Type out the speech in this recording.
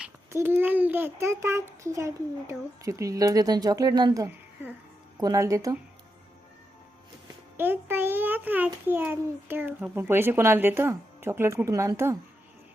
चिल्लर देतो, टाकी आणतो. चिल्लर देतो आणि चॉकलेट आणतो. कोणाला देतो? एक पैसा आणतो. आपण पैसे कोणाला देतो? चॉकलेट कुठून आणतो?